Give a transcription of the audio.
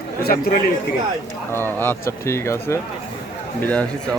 75 হলে বিক্রি। ও, আচ্ছা ঠিক আছে, 82 চাওয়া।